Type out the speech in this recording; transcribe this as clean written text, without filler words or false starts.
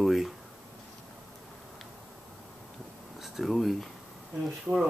Stewie. Stewie. Squirrel.